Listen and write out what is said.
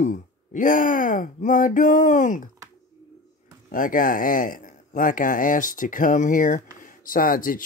Yeah, my dung. Like I asked to come here. Besides, it's